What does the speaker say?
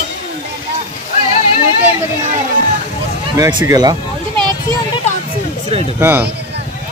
മാക്സിക്കല്ല? ഇത് മാക്സി ഉണ്ട്, ടോപ്സും ഉണ്ട്. ആ.